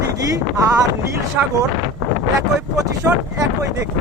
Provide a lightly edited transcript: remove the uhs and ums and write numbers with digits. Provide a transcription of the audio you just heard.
দিঘি আর নীল সাগর একই পজিশন, একই দেখি।